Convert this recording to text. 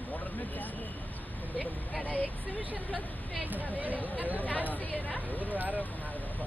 ఎక్కడ ఎగ్జిబిషన్ లో చూస్తే ఇంకా వేరే ఎక్కడ ఛాన్స్ ఇయ్యరా? ఎవరు రారమ్మా నాకు తప్ప.